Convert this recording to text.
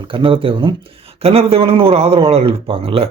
கன்னரத்தேவனுக்குன்னு ஒரு ஆதரவாளர்கள் இருப்பாங்கல்ல.